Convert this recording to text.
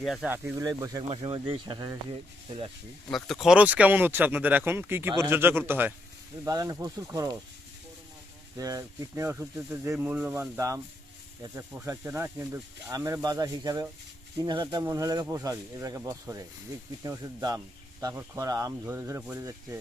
আছে আটিগুলোই বৈশাখ মাসের মধ্যেই শেষাশেষি চলে আসছি। তো খরচ কেমন হচ্ছে আপনাদের এখন, কি কি পরিচর্যা করতে হয়? এই বাগানে প্রচুর খরচ, যে কীটনাশক ওষুধ তো যে মূল্যবান দাম, এতে পোষাচ্ছে না। কিন্তু আমের বাজার হিসাবে 3000 টাকা মনে হলে পোষাবি এবারে বছরে, যে কীটনাশক ওষুধ দাম, তারপর খরা, আম ঝরে ঝরে পড়ে যাচ্ছে।